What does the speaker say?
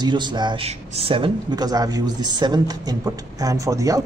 0/7 because I have used the seventh input, and for the